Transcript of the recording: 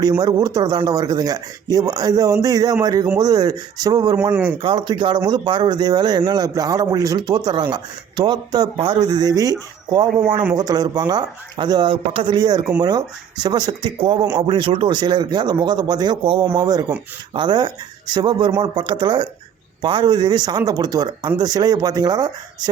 மாதிரி ஊர்த்துற தாண்டவம் இருக்குதுங்க. இதை வந்து இதே மாதிரி இருக்கும்போது சிவபெருமான் காலை தூக்கி ஆடும்போது பார்வதி தேவியால் என்னால் இப்படி ஆட முடியலன்னு சொல்லி தோத்துடுறாங்க. தோத்த பார்வதி தேவி கோபமான முகத்தில் இருப்பாங்க. அது பக்கத்துலேயே இருக்கும்போது சிவசக்தி கோபம் அப்படின்னு சொல்லிட்டு ஒரு சிலை இருக்குங்க. அந்த முகத்தை பார்த்தீங்கன்னா கோபமாகவே இருக்கும். அதை சிவபெருமான் பக்கத்தில் பார்வதி தேவி சாந்தப்படுத்துவார். அந்த சிலையை பார்த்தீங்களா?